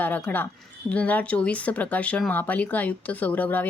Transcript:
आराखडा 2024चं प्रकाशन महापालिका आयुक्त सौरभ राव.